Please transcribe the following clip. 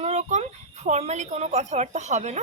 রকম ফর্মালি কোনো কথাবার্তা হবে না।